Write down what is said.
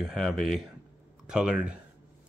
You have a colored